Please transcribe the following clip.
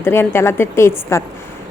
आणि त्याला ते टेचतात.